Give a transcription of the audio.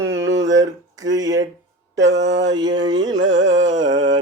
எண்ணுதற்கு எட்டா எழிலார்.